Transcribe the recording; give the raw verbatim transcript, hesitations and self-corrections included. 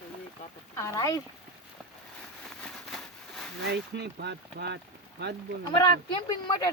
આ rice. Rice નહીં, ભાત ભાત ભાત બોલો. અમારા કેમ્પિંગ માટે.